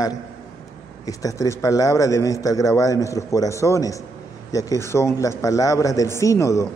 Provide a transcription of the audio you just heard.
Estas tres palabras deben estar grabadas en nuestros corazones, ya que son las palabras del sínodo.